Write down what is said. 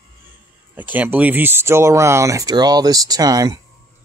I can't believe he's still around after all this time.